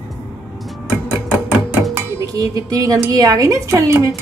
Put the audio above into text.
ये देखिए जितनी भी गंदगी आ गई ना इस छलनी में।